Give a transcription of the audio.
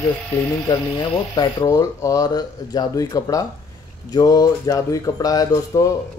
जो क्लीनिंग करनी है वो पेट्रोल और जादुई कपड़ा, जो जादुई कपड़ा है दोस्तों।